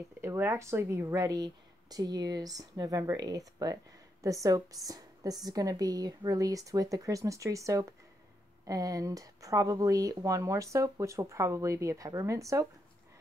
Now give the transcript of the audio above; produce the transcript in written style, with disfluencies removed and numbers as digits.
It would actually be ready to use November 8th, but the soaps, this is going to be released with the Christmas tree soap and probably one more soap, which will probably be a peppermint soap.